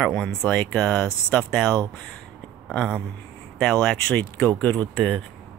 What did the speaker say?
Ones, like stuff that'll actually go good with the